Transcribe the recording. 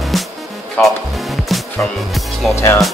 Cop from small town.